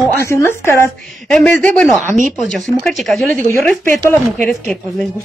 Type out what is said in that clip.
Hace unas caras, en vez de, bueno, a mí, pues yo soy mujer, chicas, yo les digo, yo respeto a las mujeres que pues les gusta.